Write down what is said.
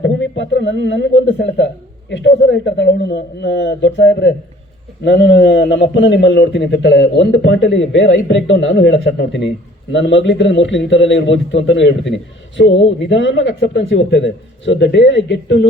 ಭೂಮಿ ಪಾತ್ರ ನನಗೊಂದು ಸೆಳೆತ. ಎಷ್ಟೋ ಸಲ ಹೇಳ್ತಾ ಇರ್ತಾಳೆ ಅವಳು, ದೊಡ್ಡ ಸಾಹೇಬ್ರೆ, ನಾನು ನಮ್ಮಪ್ಪನ ನಿಮ್ಮಲ್ಲಿ ನೋಡ್ತೀನಿ ಅಂತ ಇರ್ತಾಳೆ. ಒಂದು ಪಾಯಿಂಟಲ್ಲಿ wear I break down ನಾನು ಹೇಳಕ್ ಸ್ಟಾರ್ಟ್ ಮಾಡ್ತೀನಿ. ನನ್ನ ಮಗಳಿದ್ರೆ ಮೋಸ್ಟ್ಲಿ ಈ ಥರನೇ ಇರ್ಬೋದಿತ್ತು ಅಂತಾನು ಹೇಳ್ಬಿಡ್ತೀನಿ. ಸೊ ನಿಧಾನವಾಗಿ ಅಕ್ಸೆಪ್ಟೆನ್ಸಿ ಹೋಗ್ತಾ ಇದೆ. So the day I get to know.